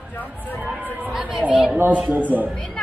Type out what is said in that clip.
Ja, lass gut sein.